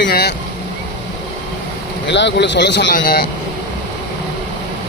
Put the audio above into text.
விழாக்குழு சொல்ல சொன்னாங்க.